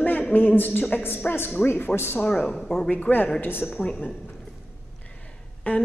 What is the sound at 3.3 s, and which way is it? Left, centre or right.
Speech, left.